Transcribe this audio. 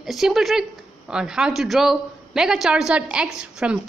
A simple trick on how to draw Mega Charizard X from